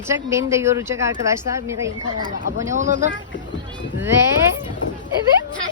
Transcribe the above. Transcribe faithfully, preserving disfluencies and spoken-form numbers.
Beni de yoracak arkadaşlar. Miray'ın kanalına abone olalım. Ve evet.